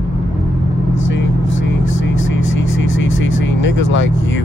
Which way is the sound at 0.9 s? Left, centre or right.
Left.